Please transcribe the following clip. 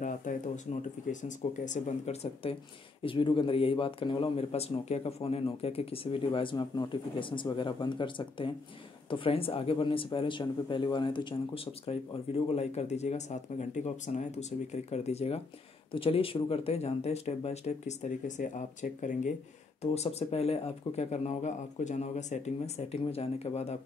आता है तो उस नोटिफिकेशंस को कैसे बंद कर सकते हैं, इस वीडियो के अंदर यही बात करने वाला हूँ। मेरे पास नोकिया का फ़ोन है, नोकिया के किसी भी डिवाइस में आप नोटिफिकेशंस वगैरह बंद कर सकते हैं। तो फ्रेंड्स, आगे बढ़ने से पहले चैनल पर पहली बार आए तो चैनल को सब्सक्राइब और वीडियो को लाइक कर दीजिएगा, साथ में घंटे का ऑप्शन आए तो उसे भी क्लिक कर दीजिएगा। तो चलिए शुरू करते हैं, जानते हैं step by step किस तरीके से आप चेक करेंगे। तो सबसे पहले आपको क्या करना होगा, आपको जाना होगा सेटिंग में। सेटिंग में जाने के बाद आप